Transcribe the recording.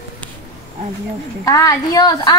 Adiós. Ah, Dios.